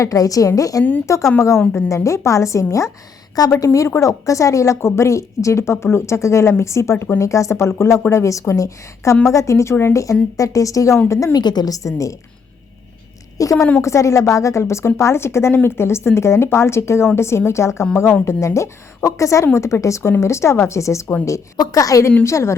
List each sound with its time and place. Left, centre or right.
0.0 s a woman's voice: left
11.3 s a woman's voice: left
13.4 s a woman's voice: left
21.6 s a woman's voice: left
22.2 s a woman's voice: left